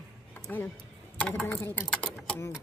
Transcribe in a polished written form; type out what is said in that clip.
Ayan o. Lusot mo lang siya rito. Ayan.